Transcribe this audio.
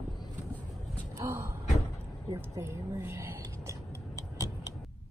Oh, your favorite.